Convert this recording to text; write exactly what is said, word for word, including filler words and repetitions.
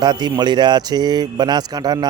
મળી રહ્યા છે. બનાસકાંઠાના.